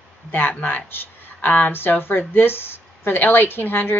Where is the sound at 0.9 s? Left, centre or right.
Left.